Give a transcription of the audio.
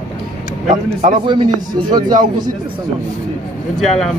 Alò, Premye Minis, jodi a ou vizite. Jodi a la.